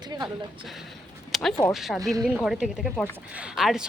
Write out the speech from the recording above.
থেকে ভালো লাগছে। আমি ফর্সা, দিন দিন ঘরে থেকে থেকে ফর্সা। আর।